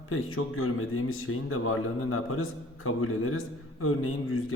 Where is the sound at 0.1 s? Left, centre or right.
Left.